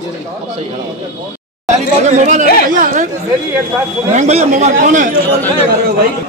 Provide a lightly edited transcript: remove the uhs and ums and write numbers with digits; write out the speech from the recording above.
Mobile भैया, भैया mobile कौन है?